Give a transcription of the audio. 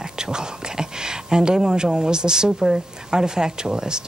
Okay? And Demangeon was the super artifactualist.